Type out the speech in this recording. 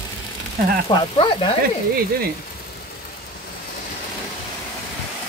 Quite bright that, isn't it? It is, isn't it?